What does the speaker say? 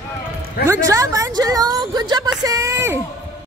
Good job, Angelo! Good job, Jose!